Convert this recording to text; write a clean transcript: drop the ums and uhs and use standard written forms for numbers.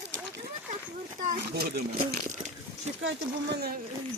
Будемо так вертати? Будемо. Чекайте, бо в мене.